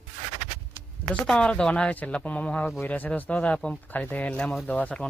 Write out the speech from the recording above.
દોસ્તો, તમારો દવાના છેલ્લા પંપમાં હવે બોઈ રહ્યા છે દોસ્તો. આ પંપ ખાલી થઈ એટલે અમે દવા છાંટવાનું.